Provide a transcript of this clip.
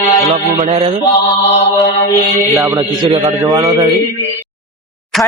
બ્લોકમાં બન્યા રહે છે. એટલે આપણે કિશોરીયો ઘાટ જવાનો છે.